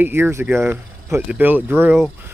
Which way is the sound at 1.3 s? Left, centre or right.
Right.